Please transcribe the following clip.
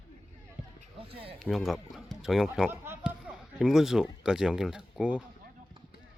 김영갑, 정영평, 김근수까지 연결됐고.